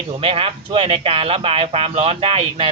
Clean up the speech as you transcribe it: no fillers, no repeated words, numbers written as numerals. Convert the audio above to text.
ถูกไหมครับ ช่วยในการระบายความร้อนได้อีกใน